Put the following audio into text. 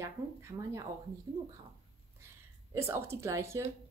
Jacken kann man ja auch nie genug haben. Ist auch die gleiche.